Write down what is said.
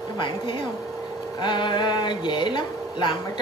Các bạn thấy không? Dễ lắm, làm ở.